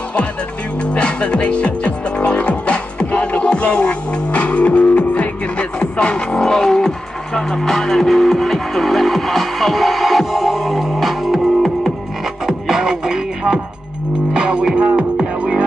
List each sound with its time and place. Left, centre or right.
0.9 s music: left; by 15.5 s centre